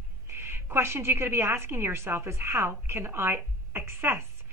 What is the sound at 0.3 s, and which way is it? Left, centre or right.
A woman's voice, right.